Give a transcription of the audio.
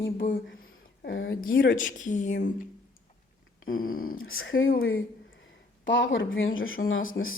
Ніби дірочки, схили, пагорб, він же ж у нас не